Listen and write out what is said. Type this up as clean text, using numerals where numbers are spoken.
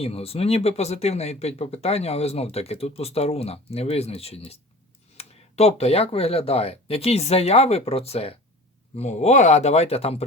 Інгус. Ну, ніби позитивна відповідь по питанню, але знов таки, тут пуста руна, невизначеність. Тобто, як виглядає? Якісь заяви про це? Ну, о, а давайте там.